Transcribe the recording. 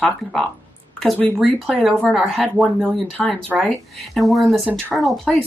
Talking about? Because we replay it over in our head 1 million times, right? And we're in this internal place.